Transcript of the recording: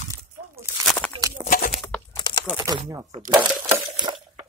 Как подняться, блядь?